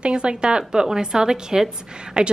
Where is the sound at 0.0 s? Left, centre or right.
Right.